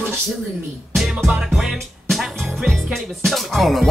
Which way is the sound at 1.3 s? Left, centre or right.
Centre.